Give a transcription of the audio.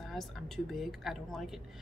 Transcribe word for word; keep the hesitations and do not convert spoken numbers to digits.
Size. I'm too big. I don't like it.